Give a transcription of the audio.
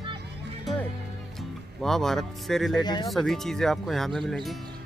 महाभारत से रिलेटेड सभी चीज़ें आपको यहाँ पे मिलेगी।